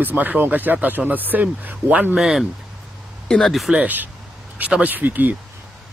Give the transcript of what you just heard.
Mahlonga xi ya ta xona same one man in the flesh, xi ta va xi fikile.